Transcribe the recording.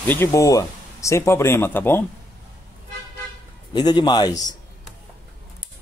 Vem de boa, sem problema, tá bom? Linda demais.